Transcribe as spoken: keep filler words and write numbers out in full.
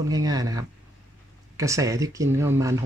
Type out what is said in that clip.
ง่ายๆนะครับ กระแสที่กินก็ประมาณ